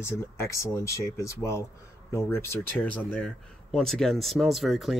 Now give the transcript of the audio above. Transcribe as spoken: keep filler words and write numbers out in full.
Is in excellent shape as well. No rips or tears on there. Once again, smells very clean.